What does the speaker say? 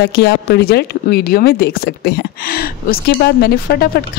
कि आप result video में देख सकते हैं। उसके बाद मैंने फटाफट।